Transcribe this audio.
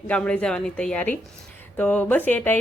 ગામડે જવાની તૈયારી. તો બસ એ.